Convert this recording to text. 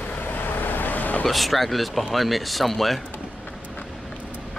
I've got stragglers behind me somewhere.